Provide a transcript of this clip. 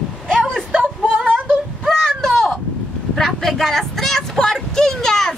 Eu estou bolando um plano pra pegar as três porquinhas.